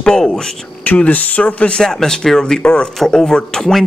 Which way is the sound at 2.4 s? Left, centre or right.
Left.